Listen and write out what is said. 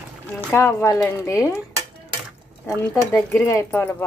ఇంకా అవ్వాలండి, అంతా దగ్గరగా అయిపోవాలి.